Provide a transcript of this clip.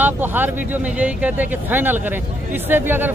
आप हर वीडियो में यही कहते हैं कि फाइनल करें, इससे भी अगर।